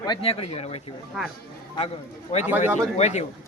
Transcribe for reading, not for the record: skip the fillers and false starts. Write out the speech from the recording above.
ઓય નીકળી ગયો, ઓયથી આગળ, ઓયથી, ઓયથી, ઓયથી.